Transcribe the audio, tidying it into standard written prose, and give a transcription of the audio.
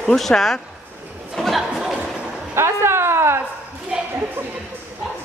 Rusár! Azaz!